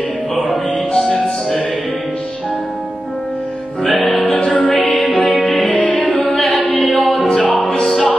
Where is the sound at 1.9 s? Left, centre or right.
Left.